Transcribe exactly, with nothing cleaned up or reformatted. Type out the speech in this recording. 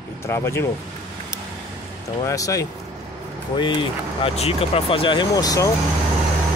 E trava de novo. Então é essa aí. Foi a dica para fazer a remoção.